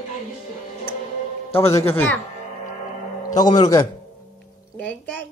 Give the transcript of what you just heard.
Tá fazendo o que, filho? Tá comendo o quê?